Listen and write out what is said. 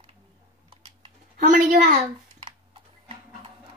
How many do you have?